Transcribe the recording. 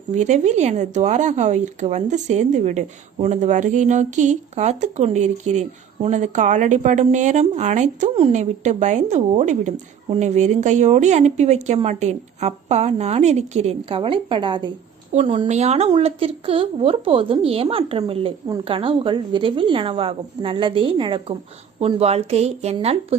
விரைவில் எனது துவாரகாவிற்கு வந்து சேர்ந்து விடு. உனது வருகை நோக்கி காத்து கொண்டிருக்கிறேன். உனது காலடிப்படும் நேரம் அனைத்தும் உன்னை விட்டு பயந்து ஓடிவிடும். உன்னை வெறுங்கையோடு அனுப்பி வைக்க மாட்டேன். அப்பா நான் இருக்கிறேன், கவலைப்படாதே. உன் உண்மையான உள்ளத்திற்கு ஒருபோதும் ஏமாற்றமில்லை. உன் கனவுகள் விரைவில் நனவாகும். நல்லதே நடக்கும். உன் வாழ்க்கை என்னால்.